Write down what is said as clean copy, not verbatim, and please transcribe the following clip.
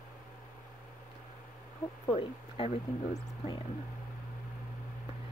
Hopefully, everything goes as planned.